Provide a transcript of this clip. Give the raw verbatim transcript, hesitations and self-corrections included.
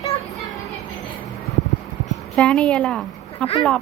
Fan వేయాలా? అప్పుడు.